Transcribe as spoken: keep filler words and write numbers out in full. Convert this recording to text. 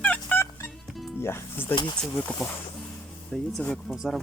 Я, здається, викопав. Здається, викопав. Зараз.